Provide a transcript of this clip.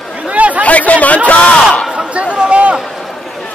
할 거 많다! 상체 들어가!